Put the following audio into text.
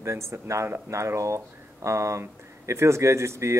not at all. It feels good just to be